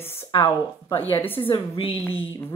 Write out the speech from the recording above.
Out. But yeah, this is a really,